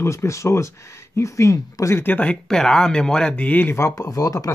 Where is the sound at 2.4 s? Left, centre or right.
Centre.